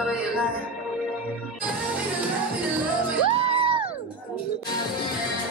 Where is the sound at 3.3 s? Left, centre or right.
Right.